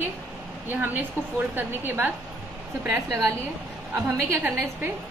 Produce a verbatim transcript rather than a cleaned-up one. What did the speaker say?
ये हमने इसको फोल्ड करने के बाद इसे प्रेस लगा लिए। अब हमें क्या करना है, इस पर।